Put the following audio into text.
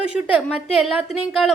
Shoot മറ്റെല്ലാത്തിനേക്കാളും.